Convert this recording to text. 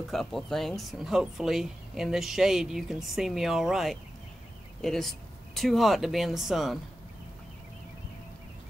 A couple things, and hopefully in this shade you can see me all right. It is too hot to be in the sun.